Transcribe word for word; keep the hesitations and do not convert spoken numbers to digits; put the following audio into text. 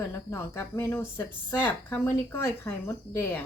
นะพี่น้องกับเมนูแซ่บๆค่ะมื้อนี้ก้อยไข่มดแดง